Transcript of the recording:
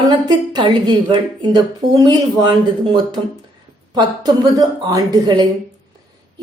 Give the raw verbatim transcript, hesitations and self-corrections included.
மரணத்தை தழுவியவள் இந்த பூமியில் வாழ்ந்தது மொத்தம் பத்தொன்பது ஆண்டுகளே.